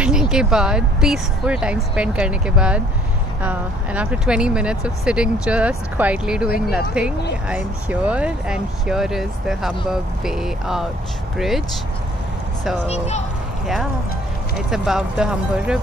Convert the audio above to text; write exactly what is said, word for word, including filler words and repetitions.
करने के बाद, peaceful time spend करने के बाद, and after twenty minutes of sitting just quietly doing nothing, I'm here, and here is the Humber Bay Arch Bridge. So yeah, it's above the Humber River.